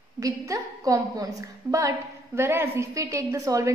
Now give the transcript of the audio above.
with the compounds. But whereas if we take the solvent